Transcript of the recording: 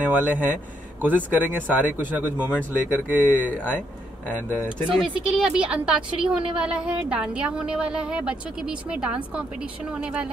वाले हैं। कोशिश करेंगे सारे कुछ ना कुछ मोमेंट्स लेकर के आए। एंड चलिए, बेसिकली अभी अंताक्षरी होने वाला है, डांडिया होने वाला है, बच्चों के बीच में डांस कंपटीशन होने वाला।